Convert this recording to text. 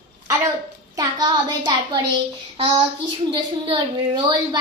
আরো টাকা হবে, তারপরে কি সুন্দর সুন্দর রোল।